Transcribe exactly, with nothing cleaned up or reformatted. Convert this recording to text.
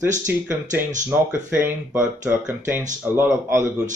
This tea contains no caffeine, but uh, contains a lot of other good